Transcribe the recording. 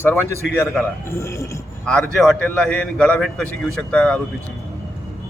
सर्वांचे CDR काढा. RJ हॉटेलला हे आणि गळाभेट कशी घेऊ शकता आरोपीची?